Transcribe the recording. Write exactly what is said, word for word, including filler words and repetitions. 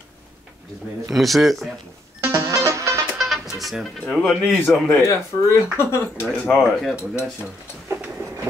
Just made this Let me see it. Sample. It's a sample. Yeah, we're gonna need some of that. Yeah, for real. It's hard. Cap, I got you.